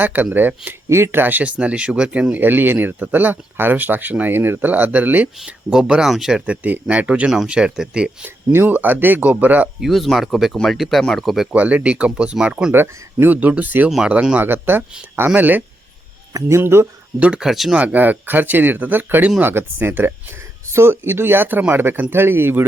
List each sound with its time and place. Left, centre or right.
0.0 s speech: right
5.5 s speech: centre
8.5 s speech: right
9.8 s speech: centre
11.5 s speech: centre
12.7 s speech: right; by 14.4 s centre
14.4 s speech: right
16.5 s speech: right
16.8 s speech: centre
17.5 s speech: centre
17.7 s speech: right